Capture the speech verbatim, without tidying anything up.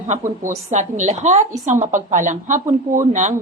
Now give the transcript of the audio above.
Hapon po sa ating lahat. Isang mapagpalang hapon po ng